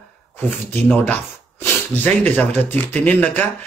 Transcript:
ho vidinao lafo. Zay le zavatra tiako tenenina ka.